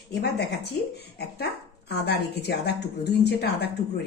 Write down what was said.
এবার দেখাচ্ছি একটা আদা রেখেছি, আদার টুকরো, 2 ইঞ্চি একটা আদার টুকরো।